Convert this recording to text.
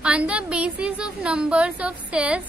On the basis of numbers of cells,